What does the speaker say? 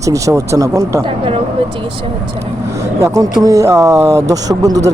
চিকিৎসা হচ্ছে না, কোনটা? টাকার অভাবে চিকিৎসা হচ্ছে না। এখন তুমি দর্শক বন্ধুদের।